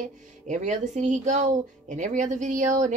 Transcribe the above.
Every other city he go, and every other video, and